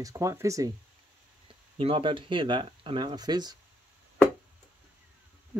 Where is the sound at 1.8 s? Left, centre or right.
Right.